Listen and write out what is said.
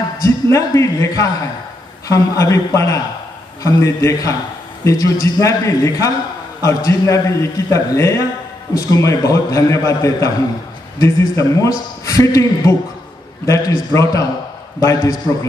जितना भी लिखा है, हम अभी पढ़ा, हमने देखा, ये जो जितना भी लिखा और जितना भी ये किताब लिया, उसको मैं बहुत धन्यवाद देता हूँ। This is the most fitting book that is brought out by this program.